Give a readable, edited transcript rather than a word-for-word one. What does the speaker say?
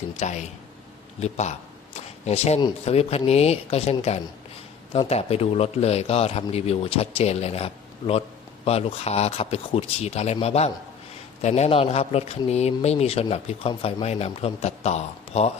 สินใจ หรือเปล่า อย่างเช่นสวิฟคันนี้ก็เช่นกัน ตั้งแต่ไปดูรถเลยก็ทำรีวิวชัดเจนเลยนะครับ รถว่าลูกค้าขับไปขูดขีดอะไรมาบ้าง แต่แน่นอนครับรถคันนี้ไม่มีชนหนักพลิกคว่ำไฟไหม้น้ำท่วมตัดต่อ เพราะ